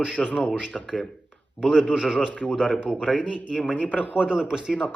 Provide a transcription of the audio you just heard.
Що, знову ж таки, були дуже жорсткі удари по Україні, і мені приходили постійно.